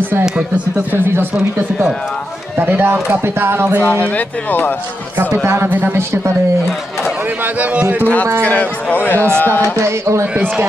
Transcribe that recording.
Se, pojďte si to převzít, zasloužíte si to. Tady dám kapitánovi. Kapitánovi dám ještě tady diplomek, dostanete i olympijské.